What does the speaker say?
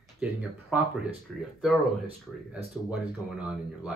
Getting a proper history, a thorough history as to what is going on in your life.